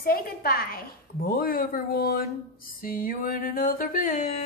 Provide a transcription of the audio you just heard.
Say goodbye. Bye, everyone. See you in another vid.